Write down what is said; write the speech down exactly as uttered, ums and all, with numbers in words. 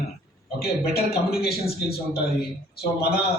Okay, better communication skills ఉంటాయి. So మన.